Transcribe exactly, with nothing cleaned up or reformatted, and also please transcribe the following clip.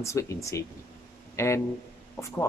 Transferred in Segi. And of course.